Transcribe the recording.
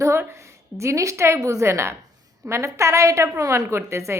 জিনিসটাই বুঝে না, মানে তারা এটা প্রমাণ করতে চায়।